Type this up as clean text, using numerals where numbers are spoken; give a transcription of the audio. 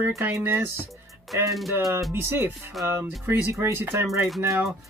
Kindness, and be safe. It's a crazy, crazy time right now.